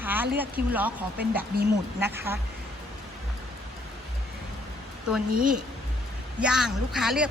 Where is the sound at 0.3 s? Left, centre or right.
Centre.